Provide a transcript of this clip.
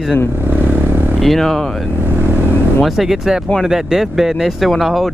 And you know, once they get to that point of that deathbed and they still want to hold